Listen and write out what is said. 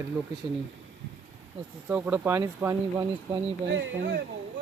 Location आहे मस्त. चौकडं पाणीच पाणी, पाणीच पाणी, पाणीच पाणी.